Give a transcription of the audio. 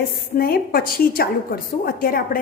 ગેસને પછી ચાલુ કરશું. અત્યારે આપણે.